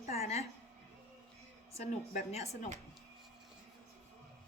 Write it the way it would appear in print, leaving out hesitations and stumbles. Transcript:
ตานะ สนุกแบบเนี้ยสนุก